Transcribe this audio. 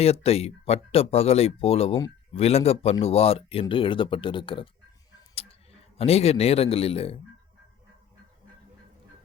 நியாயத்தை பட்ட பகலைப் போலவும் விளங்க பண்ணுவார் என்று எழுதப்பட்டிருக்கிறது. அநேக நேரங்களில்.